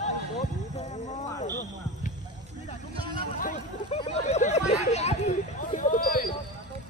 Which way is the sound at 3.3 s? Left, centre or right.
Left.